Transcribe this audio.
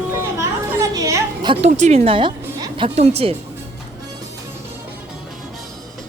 15,000원이에요? 닭똥집 있나요? 닭똥집.